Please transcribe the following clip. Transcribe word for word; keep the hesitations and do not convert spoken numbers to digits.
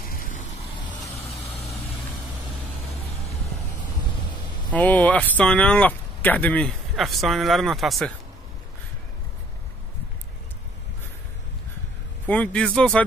Oo, əfsanənin lap qədimi, əfsanələrin atası. Bunu bizdə olsaydı.